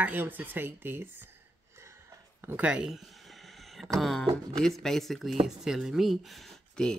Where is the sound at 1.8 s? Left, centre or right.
Right.